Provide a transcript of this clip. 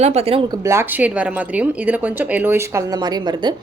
இதெல்லாம் பார்த்தீங்கன்னா உங்களுக்கு பிளாக் ஷேட் வர மாதிரியும் இதில் கொஞ்சம் எல்லோயிஷ் கலந்த மாதிரியும் வருது.